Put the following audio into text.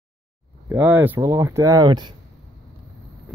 Guys, we're locked out.